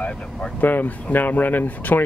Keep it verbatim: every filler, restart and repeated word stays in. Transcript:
Boom, now I'm running twenty.